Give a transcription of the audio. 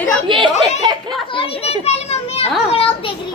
ये थोड़ी देर पहले मम्मी आपका व्लॉग देख रही।